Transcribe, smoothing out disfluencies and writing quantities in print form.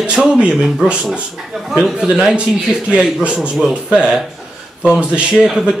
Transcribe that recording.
Atomium in Brussels, built for the 1958 Brussels World Fair, forms the shape of a